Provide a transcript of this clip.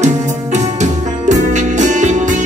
(no speech)